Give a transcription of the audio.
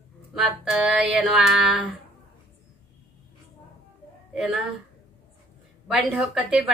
ಮತ್ತು ಏನವ ಏನ ಬಂಡಿ ಹೊಕ್ಕತಿ.